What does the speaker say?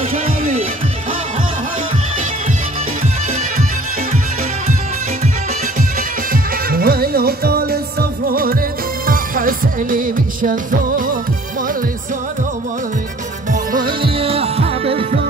ولو طال السفرون ما حس لي بشنثو مرلي صاروا مرلي مرلي حبيبتو.